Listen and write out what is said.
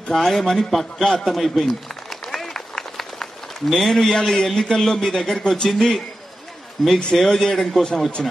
ఖాయమని పక్కా అర్థమైపోయింది. నేను ఇవాళ ఈ ఎన్నికల్లో మీ దగ్గరికి వచ్చింది మీకు సేవ చేయడం కోసం వచ్చిన.